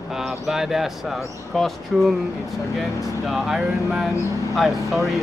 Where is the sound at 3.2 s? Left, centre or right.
Centre.